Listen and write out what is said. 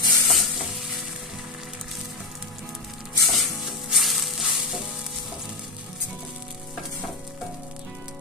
(no speech)